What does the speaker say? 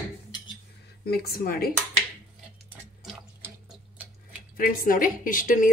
Mix ಮಾಡಿ friends. ನೋಡಿ, ಇಷ್ಟು ನೀರು.